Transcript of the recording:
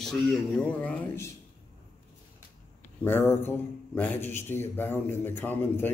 See in your eyes? Miracle, majesty abound in the common things.